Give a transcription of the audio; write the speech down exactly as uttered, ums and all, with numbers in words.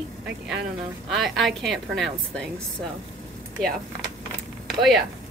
I, I don't know. I, I can't pronounce things, so yeah. But yeah.